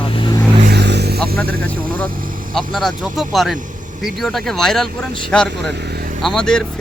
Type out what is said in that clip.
আবেদন করেছি। আপনাদের কাছে অনুরোধ, আপনারা যত পারেন ভিডিওটাকে ভাইরাল করেন, শেয়ার করেন। আমাদের।